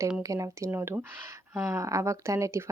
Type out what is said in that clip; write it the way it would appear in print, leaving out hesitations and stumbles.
ಟೈಮ್ಗೆ ನಾವು ತಿನ್ನೋದು. ಆವಾಗ ತಾನೇ ಟಿಫನ್.